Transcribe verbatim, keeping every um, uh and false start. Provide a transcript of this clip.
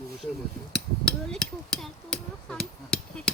Şöyle yapayım. Böyle çok sert olursan.